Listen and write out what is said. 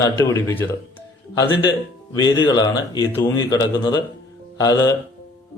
നട്ടുപിടിപ്പിച്ചത്. അതിന്റെ വേരുകളാണ് ഈ തൂങ്ങിക്കിടക്കുന്നത്. അത്.